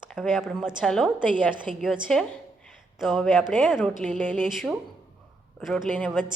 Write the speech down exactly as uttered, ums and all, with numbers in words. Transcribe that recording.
હવે આપણો મસાલો તૈયાર થઈ ગયો છે. તો હવે આપણે રોટલી લઈ લઈશું. રોટલીને વચ્ચે.